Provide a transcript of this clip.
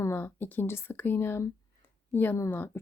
Yanına ikinci sık iğnem, yanına